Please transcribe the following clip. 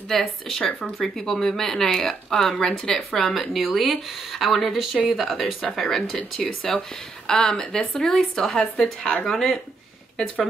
This shirt from Free People Movement, and I rented it from Nuuly. I wanted to show you the other stuff I rented too. So this literally still has the tag on it. It's from